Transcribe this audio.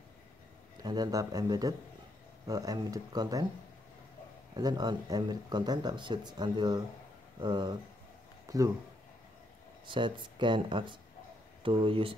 And then tap embedded content, and then on embedded content tap search until blue. Set scan to use.